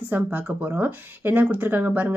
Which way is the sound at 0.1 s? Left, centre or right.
Right.